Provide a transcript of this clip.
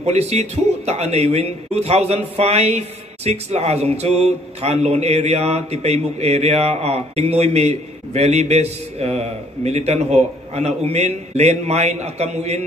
Policy thu ta anei win 2005-6 la azong chu Thanlon area, Tipaimukh area a tingnoi mi valley base militant ho ana umin landmine akamuin.